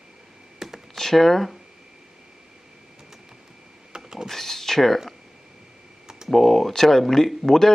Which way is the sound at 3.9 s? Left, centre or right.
Right.